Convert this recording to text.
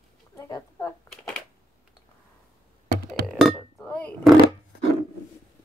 I got the book. I gotta shut the light.